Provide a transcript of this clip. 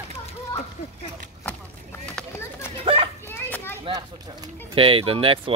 It looks like it's a scary night. Max, watch out. Okay, the next one.